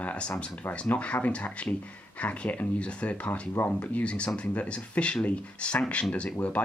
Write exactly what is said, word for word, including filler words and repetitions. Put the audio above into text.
A Samsung device, not having to actually hack it and use a third-party ROM, but using something that is officially sanctioned, as it were, by